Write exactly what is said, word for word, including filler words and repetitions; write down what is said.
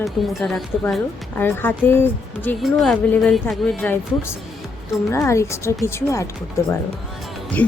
একটু মোটা রাখতে পারো। আর হাতে যেগুলো অ্যাভেলেবেল থাকবে ড্রাই ফ্রুটস, তোমরা আর এক্সট্রা কিছু অ্যাড করতে পারো।